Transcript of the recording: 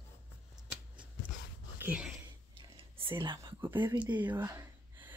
Ok, se la mwen koupe videyo a.